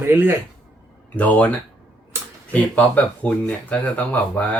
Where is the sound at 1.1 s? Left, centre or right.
Centre.